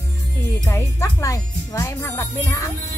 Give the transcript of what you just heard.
Thì cái tắc này và em hàng đặt bên hãng.